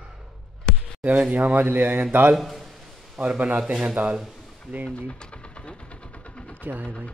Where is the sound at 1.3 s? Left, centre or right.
Right.